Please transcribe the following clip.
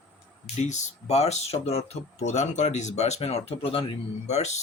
Disburse শব্দের অর্থ প্রদান করা, ডিসবার্সমেন্ট অর্থ প্রদান, রিম্বার্স।